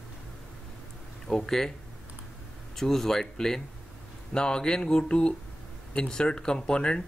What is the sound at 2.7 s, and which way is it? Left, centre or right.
Speech, centre.